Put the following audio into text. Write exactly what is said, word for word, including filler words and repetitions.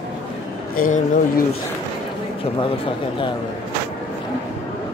Ain't no use to motherfucking have it.